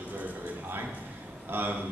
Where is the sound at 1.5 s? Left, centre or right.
Right.